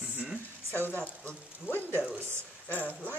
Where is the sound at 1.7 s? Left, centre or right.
Right.